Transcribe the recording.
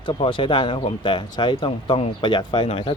ก็พอใช้ได้นะครับผมแต่ใช้ต้องประหยัดไฟหน่อยถ้า